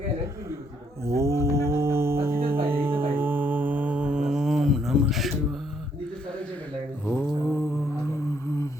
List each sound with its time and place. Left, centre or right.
1.0 s music: right; by 5.3 s centre
7.0 s mantra: left